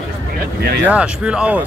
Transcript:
Ja, spül aus.